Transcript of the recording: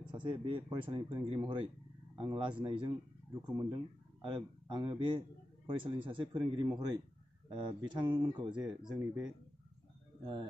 सासे बे फरायसालिनि फोरोंगिरि महरै आं लाजिनायजों दुखु मोनदों आरो आङो बे फरायसालिनि सासे फोरोंगिरि महरै बिथांमोनखौ जे जोंनि बे।